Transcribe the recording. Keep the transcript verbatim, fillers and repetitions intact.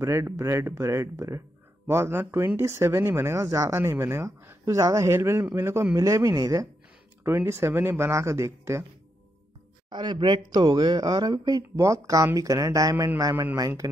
Bread bread bread bread बहुत ना, twenty seven ही बनेगा, ज़्यादा नहीं बनेगा, तो ज़्यादा हेल्प वेल्प मेरे को मिले भी नहीं थे। ट्वेंटी सेवन ही बना कर देखते हैं। अरे ब्रेड तो हो गए, और अभी भाई बहुत काम भी करना है, डायमंड वायमंड माइन करने।